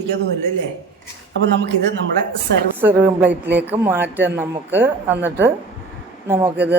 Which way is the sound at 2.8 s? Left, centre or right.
Centre.